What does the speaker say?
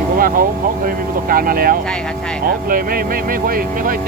เพราะว่าเขาเคยมีประสบการณ์มาแล้ว ใช่ครับใช่ครับ เขาเลยไม่ค่อย